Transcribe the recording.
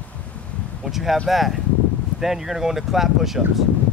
Once you have that, then you're gonna go into clap push-ups.